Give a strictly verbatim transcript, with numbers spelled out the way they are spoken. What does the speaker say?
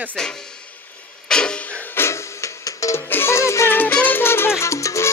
Music.